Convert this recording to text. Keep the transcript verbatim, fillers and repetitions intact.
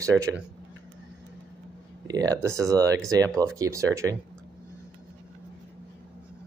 Searching. Yeah, this is an example of keep searching.